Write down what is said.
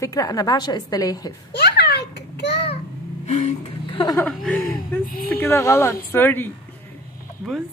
فكرة أنا بعشق السلاحف. بس كده غلط، sorry. بص.